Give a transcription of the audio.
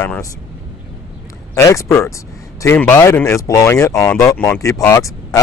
Experts, Team Biden is blowing it on the monkeypox.